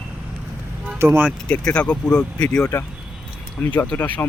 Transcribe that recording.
তোমার দেখতে থাকো পুরো ভিডিওটা, আমি যতটা সম্ভব।